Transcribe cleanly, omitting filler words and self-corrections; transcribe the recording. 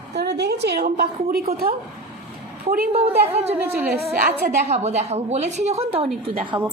তোমরা দেখেছো এরকম পাক্কু বুড়ি কোথাও? ফড়িংবাবু দেখার জন্য চলে এসেছে। আচ্ছা দেখাবো দেখাবো, বলেছি যখন তখন একটু দেখাবো।